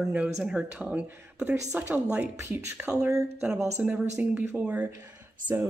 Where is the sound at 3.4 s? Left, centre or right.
Centre.